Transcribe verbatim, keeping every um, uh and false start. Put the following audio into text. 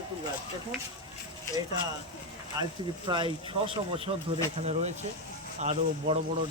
তেঁতুল গাছ দেখুন, এটা আজ থেকে প্রায় ছশো বছর ধরে এখানে রয়েছে। আরও বড় বড়।